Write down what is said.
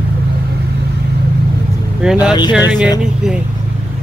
We're not carrying anything.